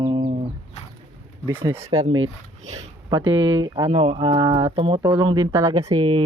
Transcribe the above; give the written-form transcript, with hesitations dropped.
Business permit. Pati ano, tumutulong din talaga si